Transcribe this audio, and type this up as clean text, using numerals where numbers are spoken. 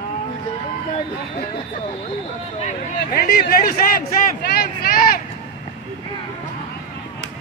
Andy, play to Sam, Sam, Sam, Sam.